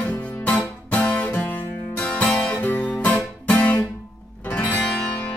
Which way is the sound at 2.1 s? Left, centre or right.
Centre.